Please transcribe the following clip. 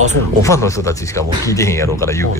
あ、そう。もうファンの人たちしかもう聞いてへんやろうから言うけど。